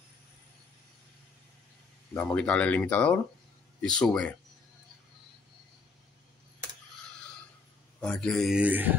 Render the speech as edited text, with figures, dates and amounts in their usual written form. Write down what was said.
Vamos a quitarle el limitador y sube. Aquí.